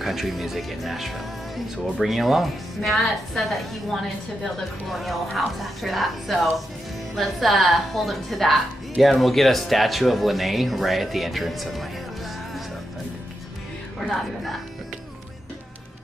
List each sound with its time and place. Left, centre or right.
0.0 s speech: centre
14.1 s speech: centre